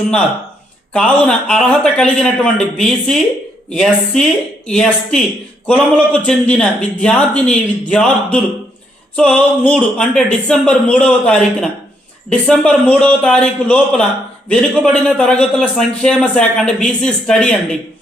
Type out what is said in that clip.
ఉన్నారు. కావున అర్హత కలిగినటువంటి BC, SC, ST కులములకు చెందిన విద్యార్థిని విద్యార్థులు సో 3 అంటే డిసెంబర్ 3వ తారీఖున, డిసెంబర్ 3వ తారీఖు లోపల వెనుకబడిన తరగతుల సంక్షేమ శాఖ అంటే బీసీ స్టడీ అండి.